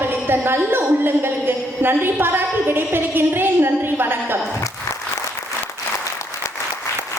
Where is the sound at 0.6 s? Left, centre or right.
Right.